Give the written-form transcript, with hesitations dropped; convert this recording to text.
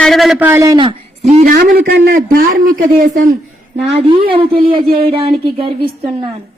అడవుల పాలైన శ్రీరాముని కన్నా ధార్మిక దేశం నాది అని తెలియజేయడానికి గర్విస్తున్నాను.